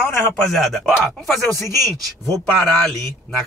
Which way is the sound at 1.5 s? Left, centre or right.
Left.